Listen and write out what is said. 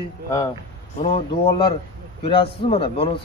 Ha. Mana devorlar ko'ryapsizmi mana? Buni.